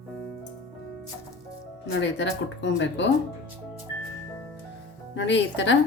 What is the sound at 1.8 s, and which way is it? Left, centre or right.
A woman's voice, left.